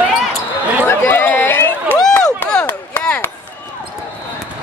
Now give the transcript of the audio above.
Come on, Jazz. Woo! Good. Yes.